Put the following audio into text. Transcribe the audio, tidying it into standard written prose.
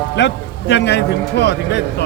แล้วยังไงถึงพ่อถึงได้สอน